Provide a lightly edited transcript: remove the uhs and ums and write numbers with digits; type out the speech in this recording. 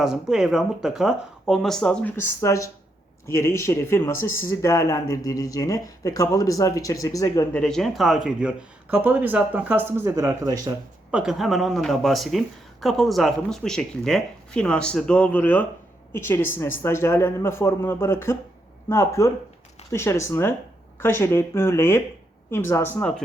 Lazım. Bu evrak mutlaka olması lazım. Çünkü staj yeri, iş yeri firması sizi değerlendireceğini ve kapalı bir zarf içerisinde bize göndereceğini taahhüt ediyor. Kapalı bir zarftan kastımız nedir arkadaşlar? Bakın hemen ondan da bahsedeyim. Kapalı zarfımız bu şekilde. Firma size dolduruyor. İçerisine staj değerlendirme formunu bırakıp ne yapıyor? Dışarısını kaşeleyip mühürleyip imzasını atıyor.